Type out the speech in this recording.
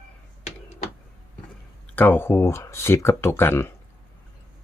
เก้าคู่10กับตัวกัน